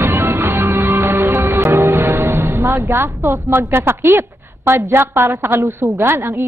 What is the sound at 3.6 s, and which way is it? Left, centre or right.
A woman's voice, right.